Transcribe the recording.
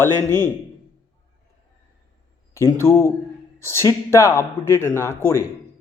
বলেনি, কিন্তু সিটটা আপডেট না করে।